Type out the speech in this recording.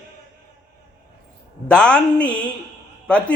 దాన్ని ప్రతి